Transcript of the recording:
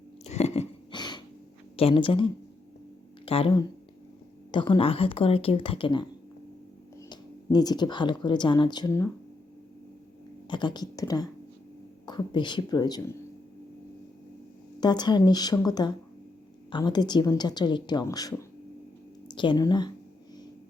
কেন জানেন? কারণ তখন আঘাত করার কেউ থাকে না। নিজেকে ভালো করে জানার জন্য একাকিত্বটা খুব বেশি প্রয়োজন। তাছাড়া নিঃসঙ্গতা আমাদের জীবনযাত্রার একটি অংশ, কেননা।